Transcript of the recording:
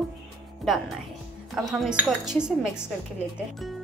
डालना है। अब हम इसको अच्छे से मिक्स करके लेते हैं।